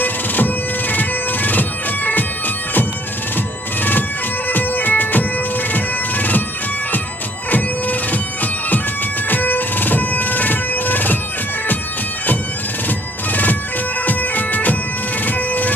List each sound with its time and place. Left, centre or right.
0.0 s bagpipes: left
3.3 s music: left
4.5 s bagpipes: left
7.5 s bagpipes: left
9.3 s music: left
13.3 s bagpipes: left